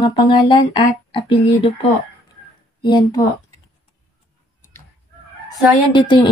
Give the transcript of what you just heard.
Pangalan at apelyido po. Ayan po. So, ayan dito yung